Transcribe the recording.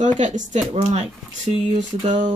So I got this Stackroom like 2 years ago.